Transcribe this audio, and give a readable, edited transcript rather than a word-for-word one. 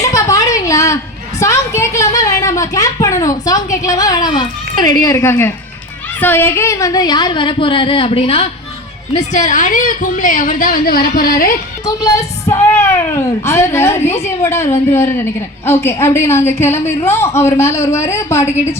என்னப்பா பாடுவீங்களா? சாங் கேட்கலாமா வேணாமா? கிளாப் பண்ணணும். சாங் கேட்கலாமா வேணாமா? ரெடியா இருக்காங்க. ஸோ எகைன் வந்து யார் வர போறாரு அப்படின்னா மிஸ்டர் அனில் கும்ப்ளே அவர் தான் வந்து வர போறாரு. கும்ப்ளே சார். அவர் பிஜிஎமோட அவர் வந்துருவாருன்னு நினைக்கிறேன். ஓகே, அப்படியே நாங்க கிளம்பிடுறோம். அவர் மேல வருவாரு, பாட்டு கேட்டு.